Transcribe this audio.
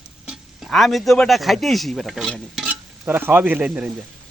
আমি তো বেটা খাইতেইছি বেটা, তো ওখানে তোরা খাওয়াবি খেলে। রেঞ্জে।